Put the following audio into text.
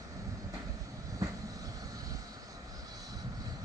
(no speech)